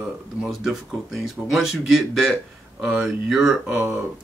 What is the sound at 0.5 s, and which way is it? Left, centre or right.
Speech, centre.